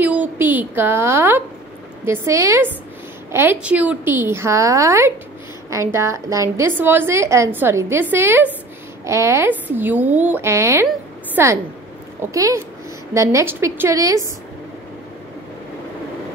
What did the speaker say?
U P cup. This is H U T hut, and this was it, and sorry, this is S U N sun. Okay, the next picture is.